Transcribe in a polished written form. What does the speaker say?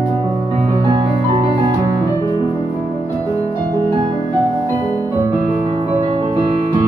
(no speech)